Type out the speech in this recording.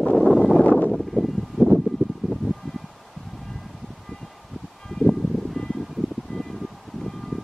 (no speech)